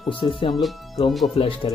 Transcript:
उसी से हम लोग रोम को फ्लैश करें।